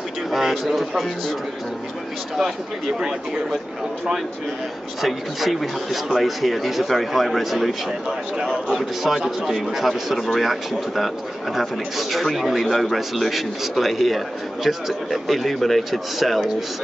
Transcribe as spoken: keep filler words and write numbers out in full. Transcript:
Uh, I completely agree, but we're, we're, we're trying to... So you can see we have displays here. These are very high resolution. What we decided to do was have a sort of a reaction to that and have an extremely low resolution display here, just illuminated cells.